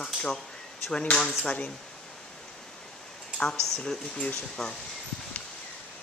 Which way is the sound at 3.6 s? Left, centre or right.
Centre.